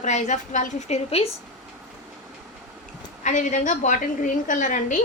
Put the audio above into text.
Price of 1250 rupees. అదేవిధంగా bottle green colour అండి.